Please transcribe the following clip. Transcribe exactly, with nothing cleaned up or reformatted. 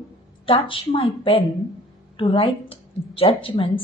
Touch my pen to write judgments.